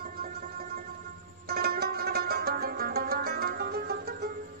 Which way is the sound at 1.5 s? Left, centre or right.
Right.